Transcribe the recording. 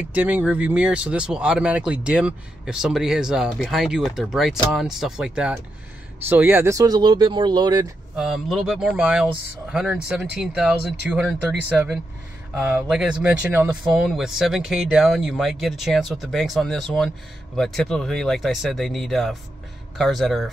Dimming rearview mirror, so this will automatically dim if somebody is behind you with their brights on, stuff like that. So yeah, this one's a little bit more loaded, a little bit more miles, 117,237. Like I mentioned on the phone, with 7K down, you might get a chance with the banks on this one, but typically, like I said, they need cars that are